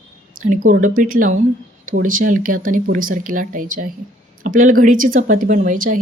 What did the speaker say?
आणि कोरडं पीठ लावून थोडीशी हलक्या हाताने पुरीसारखी लाटायची आहे. आपल्याला घडीची चपाती बनवायची आहे.